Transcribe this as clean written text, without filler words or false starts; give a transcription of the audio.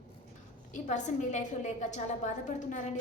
ఈ పర్సన్ మీ లైఫ్లో లేక చాలా బాధపడుతున్నారండి.